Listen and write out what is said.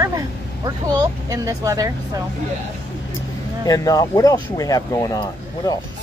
Or cool in this weather. So. And what else do we have going on? What else?